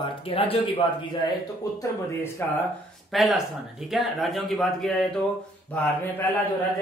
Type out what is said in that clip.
भारत के राज्यों की बात की जाए तो उत्तर प्रदेश का पहला स्थान है, ठीक है। राज्यों की बात की जाए तो भारत में पहला जो राज्य।